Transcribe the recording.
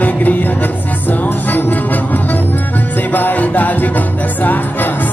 Alegria desse São João, sem vaidade canta essa canção.